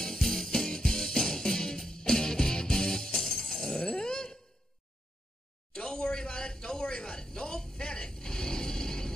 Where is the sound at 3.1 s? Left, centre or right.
Centre.